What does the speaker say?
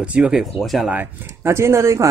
有机会可以活下来。那今天的这一款。